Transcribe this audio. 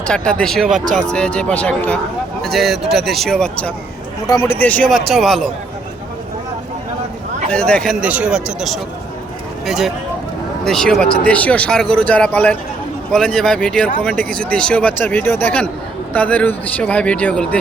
চারটা দেশীয় বাচ্চা আছে, যে পাশে একটা, এই যে দুটা দেশীয় বাচ্চা, মোটামুটি দেশীয় বাচ্চাও ভালো। এই যে দেখেন দেশীয় বাচ্চা দর্শক, এই যে দেশীয় বাচ্চা, দেশীয় ষাঁড় গরু যারা পালেন, বলেন যে ভাই ভিডিওর কমেন্টে কিছু দেশীয় বাচ্চার ভিডিও দেখান, তাদের উদ্দেশ্য ভাই ভিডিওগুলো।